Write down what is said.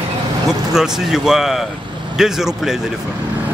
Pour aussi, je vois 2-0 pour les éléphants.